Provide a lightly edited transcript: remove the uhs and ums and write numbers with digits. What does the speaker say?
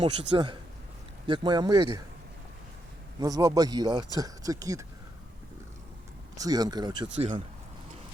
Що це, як моя Мері, назвав Багіра, а це кіт. Циган, коротше, циган.